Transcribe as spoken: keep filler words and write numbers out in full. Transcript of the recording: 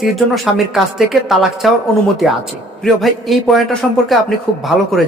স্ত্রীর জন্য স্বামীর কাছ থেকে তালাক চাওয়ার অনুমতি আছে। প্রিয় ভাই, এই পয়েন্টটা সম্পর্কে আপনি খুব ভালো করে।